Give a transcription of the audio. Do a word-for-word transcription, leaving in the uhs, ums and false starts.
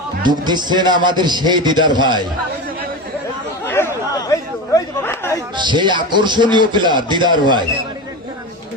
ডুব দিচ্ছেন আমাদের সেই দিদার ভাই, সেই আকর্ষণীয় প্লেয়ার দিদার ভাই।